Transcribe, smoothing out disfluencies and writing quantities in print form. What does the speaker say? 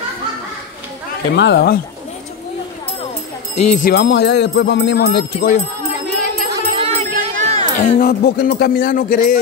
Quemada, ¿va? Y si vamos allá y después venimos de Chocoyo. Ay, no, vos que no caminar no querés.